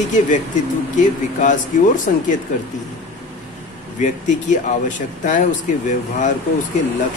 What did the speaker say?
के व्यक्तित्व के विकास की ओर संकेत करती है। व्यक्ति की आवश्यकताएं उसके व्यवहार को उसके लक्ष्य।